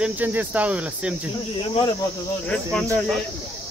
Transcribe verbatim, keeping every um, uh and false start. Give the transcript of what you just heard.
སེམས་ཅན་དེ་སྟ་ལ་སེམས་ཅན। ये हमारे बात है, रेड पांडा ये।